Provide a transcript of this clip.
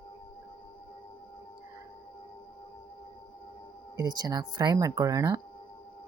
ಇದು ಚೆನ್ನಾಗಿ ಫ್ರೈ ಮಾಡ್ಕೊಳ್ಳೋಣ.